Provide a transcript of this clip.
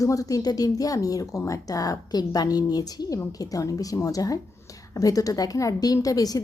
শুধুমাত্র 3টা ডিম দিয়ে আমি এরকম একটা কেক বানিয়ে নিয়েছি এবং খেতে অনেক বেশি মজা হয়। আর ভেতরটা দেখেন, আর ডিমটা বেশি।